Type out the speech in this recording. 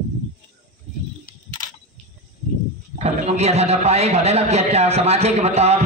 ครับ เกียรติท่านต่อไปขอได้รับเกียรติจากสมาชิก อบต.